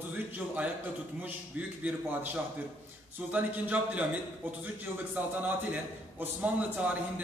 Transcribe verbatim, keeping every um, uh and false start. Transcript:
otuz üç yıl ayakta tutmuş büyük bir padişahtır. Sultan ikinci. Abdülhamit otuz üç yıllık saltanatı ile Osmanlı tarihinde